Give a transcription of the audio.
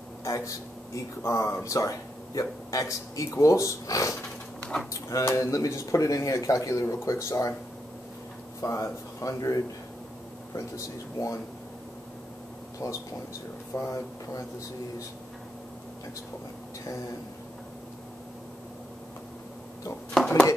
X equals, and let me just put it in here, calculate real quick, sorry. 500 parentheses 1 plus 0.05 parentheses x point 10. So I'm gonna get